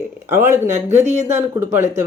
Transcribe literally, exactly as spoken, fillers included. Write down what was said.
அவளுக்கு நற்கதியை தான் கொடுப்பாளே தவிர.